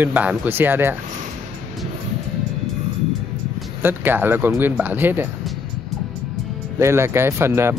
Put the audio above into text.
Nguyên bản của xe đây ạ. Tất cả là còn nguyên bản hết đấy ạ. Đây là cái phần.